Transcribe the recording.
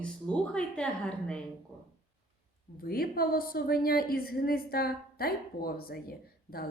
І слухайте гарненько. Випало совеня із гнізда та й повзає.